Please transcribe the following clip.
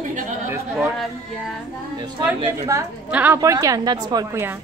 This pork. Yeah. Pork This liver. Diba? Ah, pork yan. That's pork, kuya.